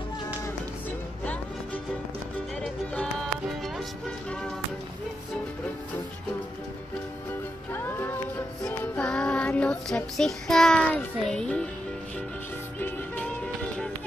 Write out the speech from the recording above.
Vánoce přicházejí.